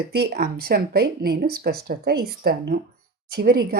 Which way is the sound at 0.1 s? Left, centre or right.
Right.